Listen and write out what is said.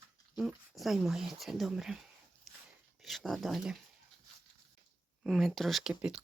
Ну, займаються добре. Пішла далі. Ми трошки під.